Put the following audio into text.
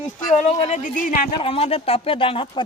বৃষ্টি হলো বলে দিদি, না তো আমাদের তাপে ডান হাত।